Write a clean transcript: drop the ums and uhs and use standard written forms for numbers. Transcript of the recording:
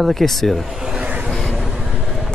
De aquecer.